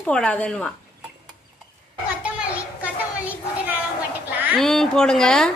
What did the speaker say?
போடாதன்னுவான். கொத்தமல்லி புதினாலாம் போட்டுக்கலாம். போடுங்க.